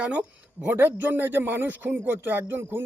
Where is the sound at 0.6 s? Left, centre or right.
Right.